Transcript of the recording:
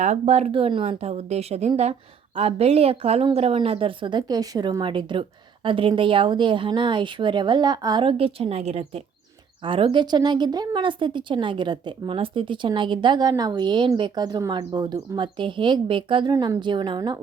ಆಗಬಾರ್ದು ಅನ್ನುವಂಥ ಉದ್ದೇಶದಿಂದ ಆ ಬೆಳ್ಳಿಯ ಕಾಲುಂಗುರವನ್ನು ಧರಿಸೋದಕ್ಕೆ ಶುರು ಮಾಡಿದರು. ಅದರಿಂದ ಯಾವುದೇ ಹಣ ಐಶ್ವರ್ಯವಲ್ಲ, ಆರೋಗ್ಯ ಚೆನ್ನಾಗಿರುತ್ತೆ. ಆರೋಗ್ಯ ಚೆನ್ನಾಗಿದ್ದರೆ ಮನಸ್ಥಿತಿ ಚೆನ್ನಾಗಿರುತ್ತೆ. ಮನಸ್ಥಿತಿ ಚೆನ್ನಾಗಿದ್ದಾಗ ನಾವು ಏನು ಬೇಕಾದರೂ ಮಾಡ್ಬೋದು ಮತ್ತು ಹೇಗೆ ಬೇಕಾದರೂ ನಮ್ಮ ಜೀವನವನ್ನು.